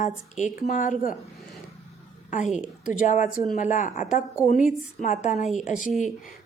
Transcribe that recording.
हाच एक मार्ग आहे. तुझ्या वाचून मला आता कोणीच माता नाही अशी.